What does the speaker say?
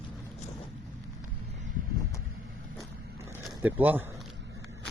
Тепла.